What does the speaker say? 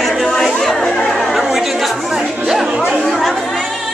Remember we did this movie? Yeah.